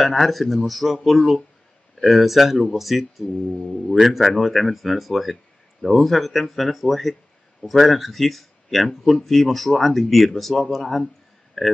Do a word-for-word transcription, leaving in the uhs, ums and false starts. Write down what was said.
أنا عارف ان المشروع كله آه، سهل وبسيط و- وينفع ان هو يتعمل في ملف واحد. لو ينفع يتعمل في ملف واحد وفعلا خفيف، يعني ممكن يكون في مشروع عندي كبير بس هو عبارة عن.